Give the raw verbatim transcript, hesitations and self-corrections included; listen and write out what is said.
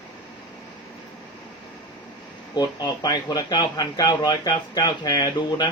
กดออกไปคนละ เก้าพันเก้าร้อยเก้าสิบเก้า แชร์ดูนะ